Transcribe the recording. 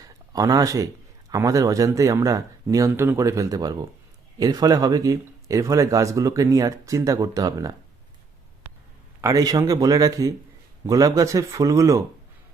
অনায়াসে আমাদের অজান্তেই আমরা নিয়ন্ত্রণ করে ফেলতে পারবো। এর ফলে হবে কি, এর ফলে গাছগুলোকে নিয়ে আর চিন্তা করতে হবে না। আর এই সঙ্গে বলে রাখি, গোলাপ গাছের ফুলগুলো